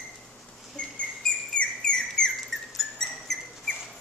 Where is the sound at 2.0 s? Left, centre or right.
Centre.